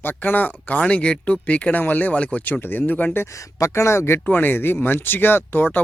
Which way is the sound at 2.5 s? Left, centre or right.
Left.